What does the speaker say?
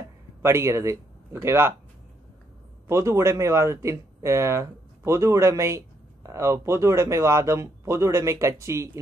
படுகிறது. ஓகேவா? பொது உடைமைவாதத்தின் பொது உடைமைவாதம், பொது உடைமை கட்சி.